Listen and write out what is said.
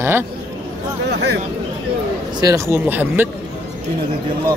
ها سير أخويا محمد. كاين هذا ديال.